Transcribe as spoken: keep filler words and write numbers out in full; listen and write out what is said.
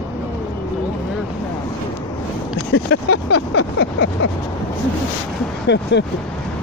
All American.